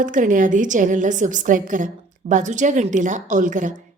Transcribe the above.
करण्याआधी चॅनलला सबस्क्राईब करा, बाजूच्या घंटेला ऑल करा.